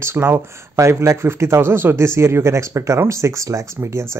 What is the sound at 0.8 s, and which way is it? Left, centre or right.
Speech, right.